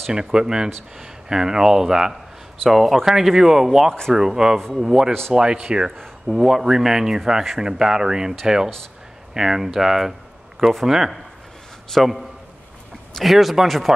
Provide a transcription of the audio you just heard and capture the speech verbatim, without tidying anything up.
Equipment and all of that. So I'll kind of give you a walkthrough of what it's like here, what remanufacturing a battery entails, and uh, go from there. So here's a bunch of parts.